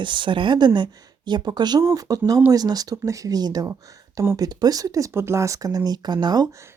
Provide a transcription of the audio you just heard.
Зсередини я покажу вам в одному із наступних відео, тому підписуйтесь, будь ласка, на мій канал.